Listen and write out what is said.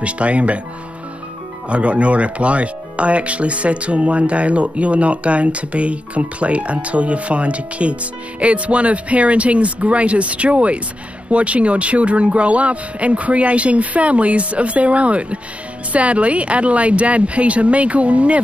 Staying, but I got no replies. I actually said to him one day, look, you're not going to be complete until you find your kids. It's one of parenting's greatest joys, watching your children grow up and creating families of their own. Sadly, Adelaide dad Peter Meikle never